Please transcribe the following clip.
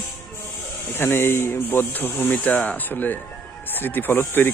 এখানে এই বধ্যভূমিটা আসলে স্মৃতিফলক তৈরি।